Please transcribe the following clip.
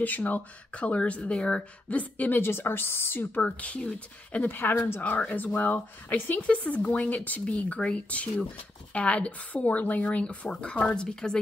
Additional colors there. These images are super cute and the patterns are as well. I think this is going to be great to add for layering for cards because they